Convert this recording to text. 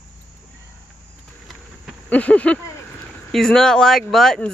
He's not like Buttons.